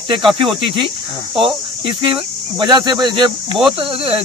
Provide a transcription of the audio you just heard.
काफी होती थी और इसकी वजह से ये बहुत।